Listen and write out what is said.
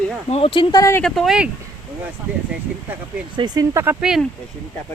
Mga 80 na ni katuig. Mga 60 kapin. 60 kapin. 60 pa.